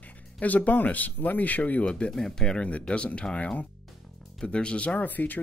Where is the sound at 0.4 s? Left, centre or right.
Left.